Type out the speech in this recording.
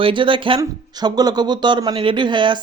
এই যে দেখেন সবগুলো কবুতর মানে রেডি হয়ে আছে।